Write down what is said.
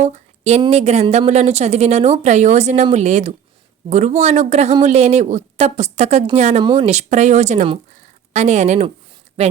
ఎన్ని గ్రంథములను చదివినను ప్రయోజనము లేదు. గురువు అనుగ్రహము లేని ఉత్త పుస్తక జ్ఞానము నిష్ప్రయోజనము అని అనెను.